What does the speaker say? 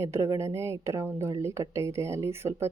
ಎದುರುಗಡೆನೆ ಈ ಥರ ಒಂದು ಹಳ್ಳಿ ಕಟ್ಟೆ ಇದೆ. ಅಲ್ಲಿ ಸ್ವಲ್ಪ.